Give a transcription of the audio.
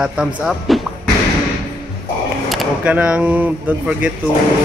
Thumbs up. Huwag ka nang, don't forget to